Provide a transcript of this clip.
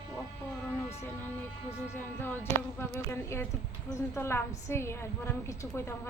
অপহরণ হয়েছে না নিখোঁজ হয়েছে, আমি তো যেভাবে এত পর্যন্ত লামছি, এরপর আমি কিছু কইতাম।